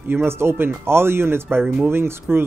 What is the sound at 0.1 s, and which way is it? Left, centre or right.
Speech, right.